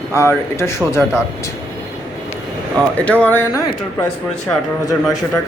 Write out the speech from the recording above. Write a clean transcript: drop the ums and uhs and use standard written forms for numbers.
আর এটা সোজা ডাট। এটাও 2.5 আনা, এটার প্রাইস পড়েছে 18,900 টাকা।